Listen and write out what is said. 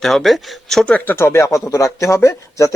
হবে, ছোট একটা টবে আপাতত রাখতে হবে, যাতে।